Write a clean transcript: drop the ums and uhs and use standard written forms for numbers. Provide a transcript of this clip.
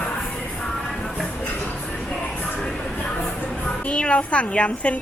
นี่เราสั่งยำเส้น